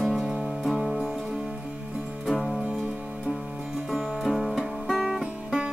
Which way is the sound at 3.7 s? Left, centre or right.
Centre.